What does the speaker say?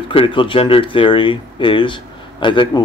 Critical gender theory is. I think.